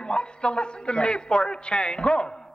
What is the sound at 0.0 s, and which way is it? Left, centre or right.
A man's voice, left.